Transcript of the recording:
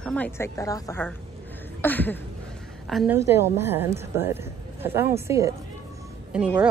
I might take that off of her. I know they don't mind, but because I don't see it anywhere